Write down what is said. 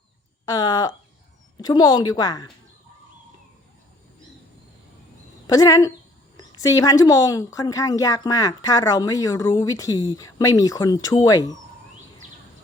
ชั่วโมงดีกว่า เพราะฉะนั้น 4,000 ชั่วโมงค่อนข้างยากมาก ถ้าเราไม่รู้วิธีไม่มีคนช่วย